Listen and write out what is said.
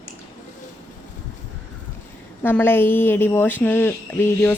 നമ്മളെ ഈ devotional videos.